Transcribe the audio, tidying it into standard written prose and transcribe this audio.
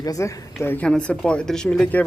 ঠিক আছে, তো এখানে হচ্ছে 35 মিলি।